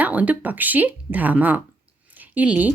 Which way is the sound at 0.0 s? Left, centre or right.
Right.